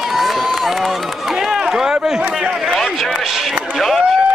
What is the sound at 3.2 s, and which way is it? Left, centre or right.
Speech, centre.